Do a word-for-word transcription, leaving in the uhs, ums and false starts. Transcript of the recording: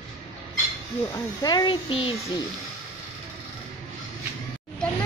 You are very busy.